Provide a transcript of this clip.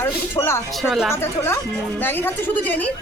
আর ওদিকে ছোলা, ছোলা। কাঁচা ছোলা। ম্যাগি খাচ্ছে শুধু জেনি।